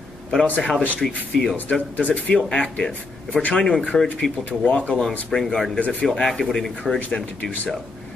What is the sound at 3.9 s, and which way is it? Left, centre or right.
Speech, centre.